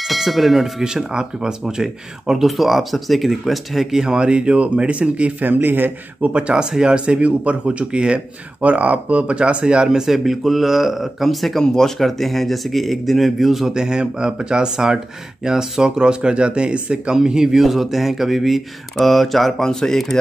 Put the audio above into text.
सबसे पहले नोटिफिकेशन आपके पास पहुंचे। और दोस्तों, आप सबसे एक रिक्वेस्ट है कि हमारी जो मेडिसिन की फैमिली है वो 50,000 से भी ऊपर हो चुकी है और आप 50,000 में से बिल्कुल कम से कम वॉच करते हैं। जैसे कि एक दिन में व्यूज़ होते हैं 50, 60 या 100 क्रॉस कर जाते हैं, इससे कम ही व्यूज़ होते हैं। कभी भी 400-500, 1000।